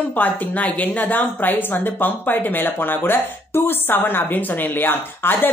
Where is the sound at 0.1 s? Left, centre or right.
Left.